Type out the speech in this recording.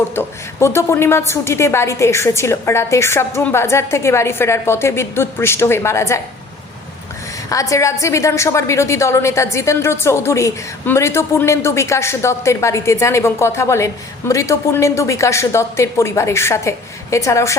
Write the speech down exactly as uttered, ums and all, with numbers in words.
করত। বুদ্ধ পূর্ণিমার ছুটিতে বাড়িতে এসেছিল। রাতে সাবরুম বাজার থেকে বাড়ি ফেরার পথে বিদ্যুৎ পৃষ্ঠ হয়ে মারা যায়। আজ রাজ্যে বিধানসভার বিরোধী দলনেতা জিতেন্দ্র চৌধুরী মৃত পূর্ণেন্দু বিকাশ দত্তের বাড়িতে যান এবং কথা বলেন মৃত পূর্ণেন্দু বিকাশ দত্তের পরিবারের সাথে। এছাড়াও।